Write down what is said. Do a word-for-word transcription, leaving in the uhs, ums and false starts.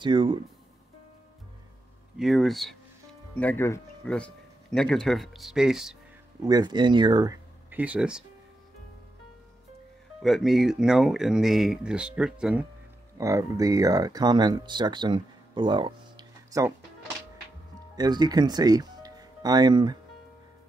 To use negative, negative space within your pieces, let me know in the description of the uh, comment section below. So, as you can see, I'm